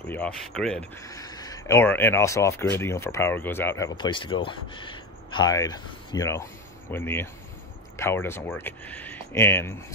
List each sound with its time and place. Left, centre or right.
0.1 s speech: centre